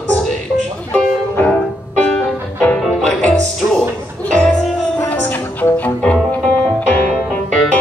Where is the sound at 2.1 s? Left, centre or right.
Centre.